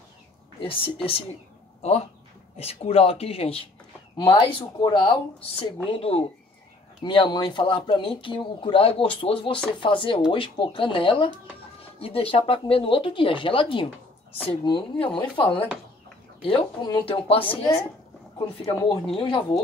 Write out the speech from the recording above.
Esse curau aqui, gente. Mas o curau, segundo minha mãe falava pra mim, que o curau é gostoso você fazer hoje, pôr canela e deixar pra comer no outro dia, geladinho. Segundo minha mãe fala, né? Eu, como não tenho paciência, quando fica morninho, já vou.